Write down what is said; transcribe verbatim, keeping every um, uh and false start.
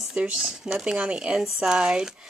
There's nothing on the inside.